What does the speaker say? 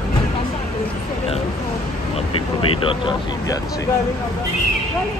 Yan. Mga Pink Provido at saka si Beyonce.